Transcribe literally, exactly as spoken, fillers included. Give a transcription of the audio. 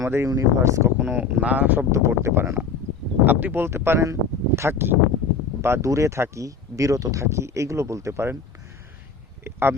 আমাদের ইউনিভার্স কখনো না শব্দ পড়তে পারে না। আপনি বলতে পারেন থাকি বা দূরে থাকি, বিরত থাকি, এগুলো বলতে পারেন। আমি।